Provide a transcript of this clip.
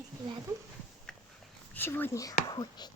Ребята, сегодня, ой,